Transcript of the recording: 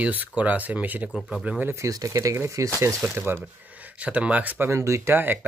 Fuse করা আছে, মেশিনে কোনো প্রবলেম হলে ফিউজটা কেটে গেলে ফিউজ চেঞ্জ করতে পারবেন। সাথে মাস্ক পাবেন দুইটা, একটা।